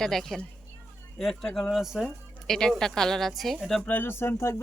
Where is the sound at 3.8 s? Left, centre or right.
Left.